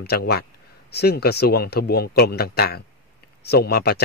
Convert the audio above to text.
จังหวัด ซึ่งกระทรวงทบวงกรมต่างๆ ส่งมาประจ